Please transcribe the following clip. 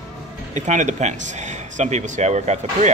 It kind of depends. Some people say I work out for 3